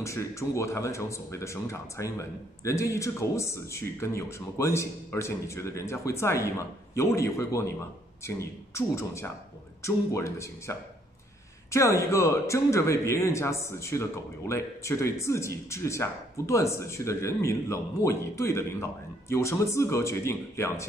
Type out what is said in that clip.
斥中国台湾省所谓的省长蔡英文，人家一只狗死去跟你有什么关系？而且你觉得人家会在意吗？有理会过你吗？请你注重下我们中国人的形象。这样一个争着为别人家死去的狗流泪，却对自己治下不断死去的人民冷漠以对的领导人，有什么资格决定2000？